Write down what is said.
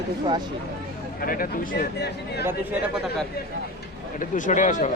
280। আর এটা 200। এটা 200। এটা কোথাকার? এটা 200 টাকা।